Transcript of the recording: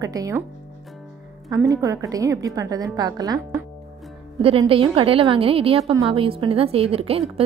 கொழுக்கட்டையும் அம்மினி கொழுக்கட்டையும் எப்படி பண்ணுறதுன்னு பார்க்கலாம். இந்த ரெண்டையும் கடையில் வாங்கின இடியாப்ப மாவை யூஸ் பண்ணி தான் செய்திருக்கேன். இதுக்கு.